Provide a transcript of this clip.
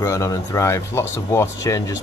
Grown on and thrived. Lots of water changes.